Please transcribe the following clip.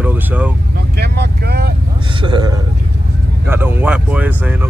The show. No camera cut. Got them white boys saying no.